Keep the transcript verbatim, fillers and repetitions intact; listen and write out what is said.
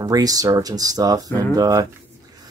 Research and stuff, and uh,